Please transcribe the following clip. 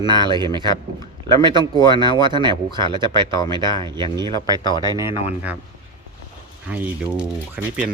หน้าเลยเห็นไหมครับ แล้วไม่ต้องกลัวนะว่าถ้าแหนบหูขาดแล้วจะไปต่อไม่ได้ อย่างนี้เราไปต่อได้แน่นอนครับ ให้ดูคันนี้เปลี่ยน